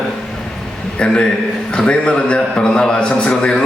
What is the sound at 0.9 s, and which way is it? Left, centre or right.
A man's voice, centre.